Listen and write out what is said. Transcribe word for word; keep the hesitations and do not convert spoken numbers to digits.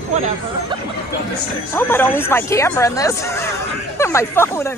Whatever. I hope I don't lose my camera in this. My phone.